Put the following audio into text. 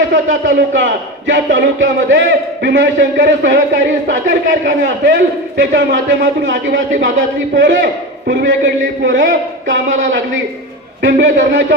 विकासाचा तालुका, ज्या तालुक्यामध्ये भीमाशंकर सहकारी साखर कारखाना असेल, त्याच्या माध्यमातून आदिवासी भागातली पोरं, पूर्वेकडली पोरं कामाला लागली. डिंभे धरणाच्या.